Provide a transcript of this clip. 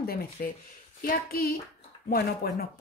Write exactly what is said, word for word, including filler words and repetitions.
D M C. Y aquí, bueno, pues nos